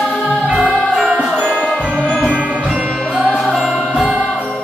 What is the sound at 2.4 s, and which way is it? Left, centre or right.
Jingle bell, right.